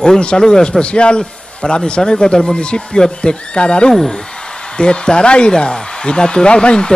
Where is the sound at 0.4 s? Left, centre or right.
Left.